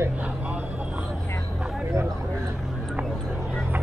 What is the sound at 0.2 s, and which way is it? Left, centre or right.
Vehicle, centre.